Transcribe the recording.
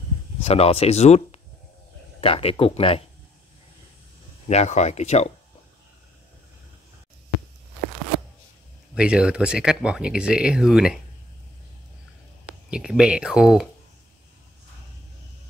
Sau đó sẽ rút cả cái cục này ra khỏi cái chậu. Bây giờ tôi sẽ cắt bỏ những cái rễ hư này, những cái bẹ khô.